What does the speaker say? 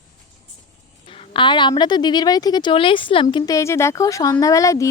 আর আমরা তো দিদির বাড়ি থেকে চলে এসেছিলাম, কিন্তু এই যে দেখো সন্ধ্যাবেলায়।